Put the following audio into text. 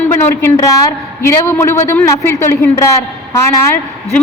நோக்கின்றார், இரவு முழுவதும் நஃபில் தொழுகின்றார். ஆனால்